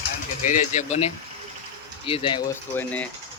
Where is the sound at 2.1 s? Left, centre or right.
Centre.